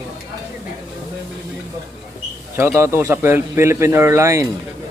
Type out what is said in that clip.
Shout out to sa Philippine Airlines.